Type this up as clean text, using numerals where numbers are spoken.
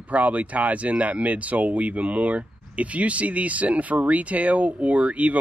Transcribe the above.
Probably ties in that midsole even more. If you see these sitting for retail or even